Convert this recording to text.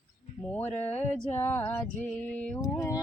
મોર જાજે.